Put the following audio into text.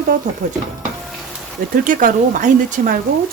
더 덮어주고 들깨가루 많이 넣지 말고.